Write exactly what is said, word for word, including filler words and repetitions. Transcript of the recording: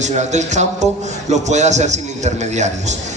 Del campo lo pueda hacer sin intermediarios.